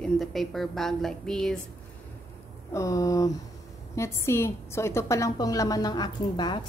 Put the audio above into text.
In the paper bag like this. Let's see. So, ito pa lang pong laman ng aking box.